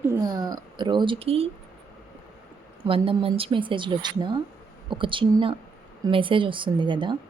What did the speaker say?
రోజుకి 100 మంచి మెసేజ్లు వచ్చినా ఒక చిన్న మెసేజ్ వస్తుంది కదా.